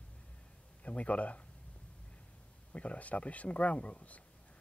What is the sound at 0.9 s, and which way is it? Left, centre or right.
Speech, left.